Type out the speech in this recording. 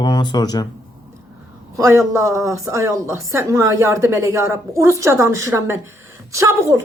Babama soracağım. Ay Allah, ay Allah, sən mənə yardım elə ya Rabbi. Rusca danışıram mən. Çabuk ol.